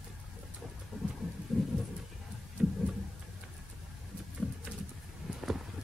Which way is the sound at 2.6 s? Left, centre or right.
Right.